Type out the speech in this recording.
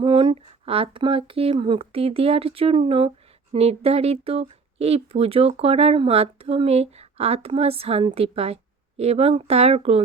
মন আত্মাকে মুক্তি দেওয়ার জন্য নির্ধারিত এই পুজো করার মাধ্যমে আত্মা শান্তি পায় এবং তার।